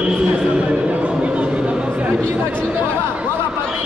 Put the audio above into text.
Один, один. Вова, Вова,